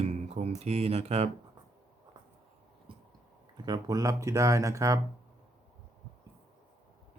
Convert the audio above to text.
1 คงที่นะครับ ผลลัพธ์ที่ได้นะครับ